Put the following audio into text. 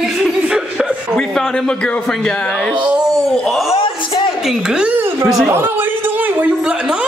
We found him a girlfriend, guys. Oh, it's looking good, bro. No, no, what are you doing? Why you black? No.